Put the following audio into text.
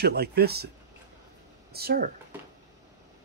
Like this, sir.